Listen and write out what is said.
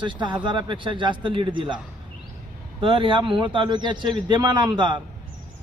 60,000पेक्षा जास्त लीड दिला, तर ह्या मोहोळ तालुक्याचे विद्यमान आमदार.